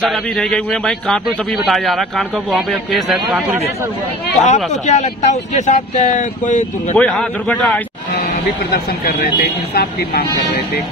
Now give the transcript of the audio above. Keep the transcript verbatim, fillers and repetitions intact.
Sir अभी नहीं गए हुए हैं भाई, कानपुर सभी बताया जा रहा है, कानपुर वहाँ पे केस है तो कानपुर भी है। तो आपको क्या लगता है उसके साथ कोई दुर्घटना? कोई हाँ दुर्घटना अभी प्रदर्शन कर रहे थे, इंसाफ की मांग कर रहे थे।